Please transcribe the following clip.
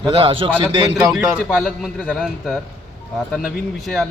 Ashok Shinde encounter. बीडचे पालकमंत्री झाल्यानंतर आता नवीन विषय आले.